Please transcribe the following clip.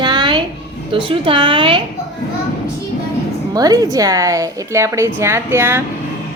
જાય તો શું થાય? મરી જાય. એટલે આપણે જ્યાં ત્યાં.